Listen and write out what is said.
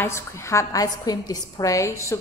Hot ice cream display.